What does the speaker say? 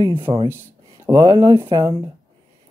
Rainforest. Wildlife found.